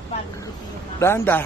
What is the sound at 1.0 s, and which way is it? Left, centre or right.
Speech, centre.